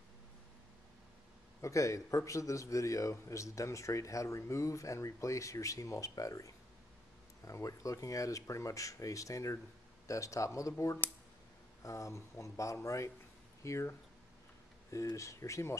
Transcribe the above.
Okay, the purpose of this video is to demonstrate how to remove and replace your CMOS battery. What you're looking at is pretty much a standard desktop motherboard. On the bottom right here is your CMOS.